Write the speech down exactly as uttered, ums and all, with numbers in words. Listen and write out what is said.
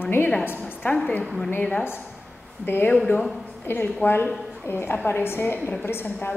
Monedas, bastantes monedas de euro, en el cual eh, aparece representado.